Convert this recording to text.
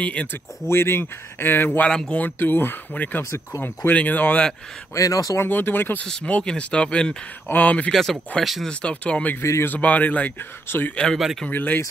Into quitting and what I'm going through when it comes to quitting and all that, and also what I'm going through when it comes to smoking and stuff. And if you guys have questions and stuff too, I'll make videos about it, like so everybody can relate.